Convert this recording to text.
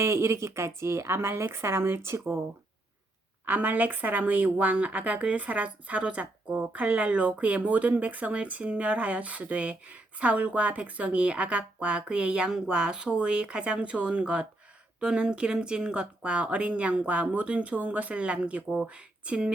이르기까지 아말렉 사람을 치고 아말렉 사람의 왕 아각을 사로잡고 칼날로 그의 모든 백성을 진멸하였으되 사울과 백성이 아각과 그의 양과 소의 가장 좋은 것 또는 기름진 것과 어린 양과 모든 좋은 것을 남기고.